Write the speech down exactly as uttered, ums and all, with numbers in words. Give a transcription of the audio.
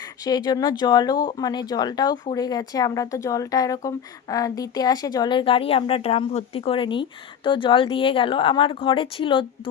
সেই জন্য জলও মানে জলটাও ফুরে গেছে। আমরা তো জলটা এরকম দিতে আসে জলের গাড়ি, আমরা ড্রাম ভর্তি করে নিই, তো জল দিয়ে গেল। আমার ঘরে ছিল।